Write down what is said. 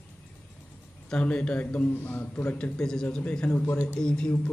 তাহলে এটা একদম প্রোডাক্টের পেজে যাওয়া যাবে। এখানে উপরে এই ভিউ।